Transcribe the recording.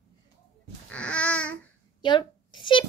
아, 10,